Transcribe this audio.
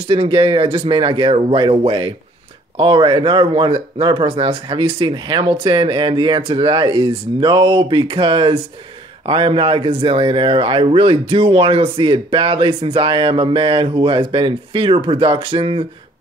In getting it. I just may not get it right away. All right, another person asks, have you seen Hamilton? And the answer to that is no, because I am not a gazillionaire. I really do want to go see it badly since I am a man who has been in theater production.